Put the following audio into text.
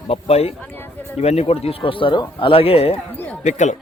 బొప్పాయి ఇవన్నీ కూడా తీసుకొస్తారు. అలాగే పిక్కలు.